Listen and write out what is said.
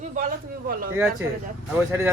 তুমি বলো, তুমি বলো। ঠিক আছে, আমি ওই সাইডে।